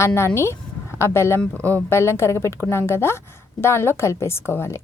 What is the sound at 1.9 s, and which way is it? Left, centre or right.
Speech, left.